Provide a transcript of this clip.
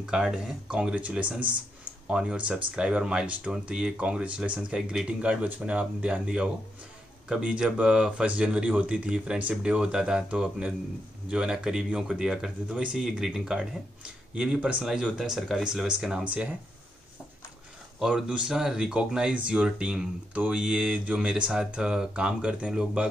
Card है, congratulations on your subscriber milestone. तो ये कॉन्ग्रेचुलेशंस का एक ग्रीटिंग कार्ड बचपन में आपने ध्यान दिया हो, कभी जब 1 जनवरी होती थी, फ्रेंडशिप डे होता था, तो अपने जो है ना करीबियों को दिया करते थे, तो वैसे ये ग्रीटिंग कार्ड है। ये भी पर्सनलाइज होता है, सरकारी सिलेबस के नाम से है। और दूसरा recognise your team, तो ये जो मेरे साथ काम करते हैं लोग बाग।